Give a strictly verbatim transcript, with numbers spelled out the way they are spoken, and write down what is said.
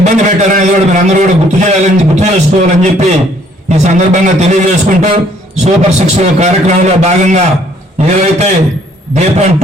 ఇబ్బంది పెట్టారనేది కూడా మీరు అందరూ కూడా గుర్తు చేయాలని, గుర్తు చేసుకోవాలని చెప్పి ఈ సందర్భంగా తెలియజేసుకుంటూ, సూపర్ సిక్స్ కార్యక్రమంలో భాగంగా ఏవైతే దీపం.